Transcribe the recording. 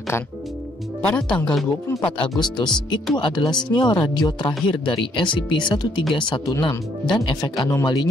Pada tanggal 24 Agustus, itu adalah sinyal radio terakhir dari SCP-1316 dan efek anomalinya.